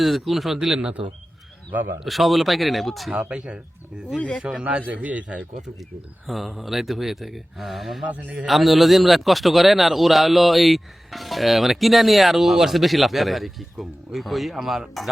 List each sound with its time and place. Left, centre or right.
0.0 s a man's voice: centre
0.8 s a man's voice: centre
2.0 s a man's voice: centre
3.2 s a man's voice: right
4.2 s speech: left
4.9 s a man's voice: right
6.2 s a man's voice: centre
8.0 s a man's voice: right
8.4 s a man's voice: centre